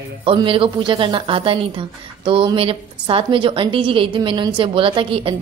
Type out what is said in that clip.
और मेरे को पूजा करना आता नहीं था। तो मेरे साथ में जो आंटी जी गई थी, मैंने उनसे बोला था कि।